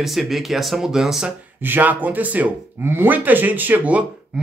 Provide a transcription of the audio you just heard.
Perceber que essa mudança já aconteceu. Muita gente chegou.